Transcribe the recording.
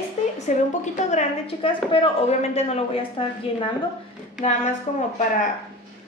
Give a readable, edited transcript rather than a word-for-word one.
Este se ve un poquito grande, chicas, pero obviamente no lo voy a estar llenando. Nada más como para